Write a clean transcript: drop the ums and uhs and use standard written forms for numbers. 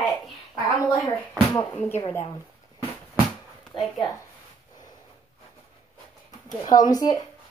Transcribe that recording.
Alright, I'm gonna let her. I'm gonna give her that one. Like, Let me see it.